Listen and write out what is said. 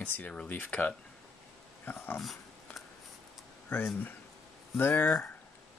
You can see the relief cut right in there.